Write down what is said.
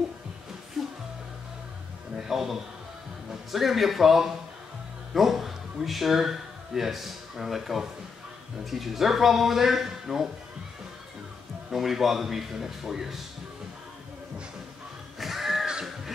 And I held them. I'm like, is there going to be a problem? Nope. We sure? Yes. And I let go. And the teacher, is there a problem over there? Nope. And nobody bothered me for the next 4 years.